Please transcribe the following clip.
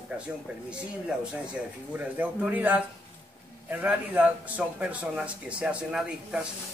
Educación permisible, ausencia de figuras de autoridad, en realidad son personas que se hacen adictas.